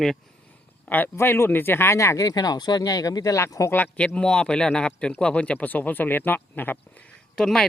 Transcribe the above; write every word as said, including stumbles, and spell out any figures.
นี่ อ่าวัยรุ่นนี่จะหายากเลยพี่น้องส่วนใหญ่ก็มีแต่หลักหกหลักเจ็ดมอไปแล้วนะครับ จนกว่าเพิ่นจะประสบความสำเร็จเนาะนะครับ ต้นไม้